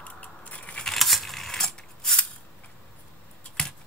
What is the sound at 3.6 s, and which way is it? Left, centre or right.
Computer keyboard, centre.